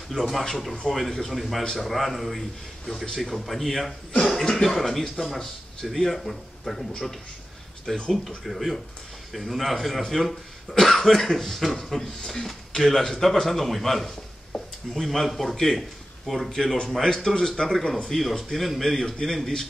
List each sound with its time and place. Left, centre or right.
0.1 s speech: centre
7.9 s speech: centre
8.5 s speech: centre
18.5 s speech: centre